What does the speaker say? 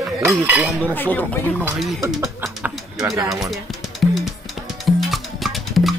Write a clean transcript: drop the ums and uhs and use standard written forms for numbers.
Oye, cuando nosotros comimos ahí. Gracias, mi amor.